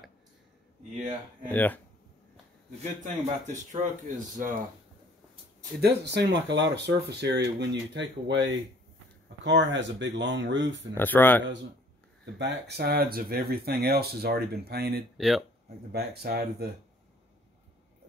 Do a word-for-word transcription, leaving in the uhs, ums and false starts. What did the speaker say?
Yeah. And Yeah. The good thing about this truck is uh, it doesn't seem like a lot of surface area when you take away. A car has a big long roof, and a truck That's right. doesn't. The back sides of everything else has already been painted. Yep. Like the back side of the